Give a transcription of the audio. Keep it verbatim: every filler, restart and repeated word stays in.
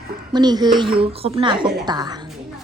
มื้อนี้คืออยู่ครบหน้าครบตา.